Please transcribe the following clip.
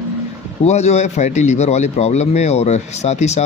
वह जो है फैटी लीवर वाली प्रॉब्लम में और साथ ही साथ।